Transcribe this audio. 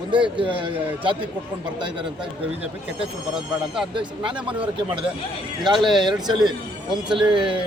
ಒಂದೇ ಜಾತಿ ಕೊಟ್ಕೊಂಡು ಬರ್ತಾ ಇದ್ದಾರೆ ಅಂತ ಬಿಜೆಪಿ ಕೆಟ್ಟ ಹೆಸರು ಬರೋದು ಬೇಡ ಅಂತ ಅಧ್ಯಕ್ಷರು ನಾನೇ ಮನವರಿಕೆ ಮಾಡಿದೆ. ಈಗಾಗಲೇ ಎರಡು ಸಲ, ಒಂದು ಸಲ.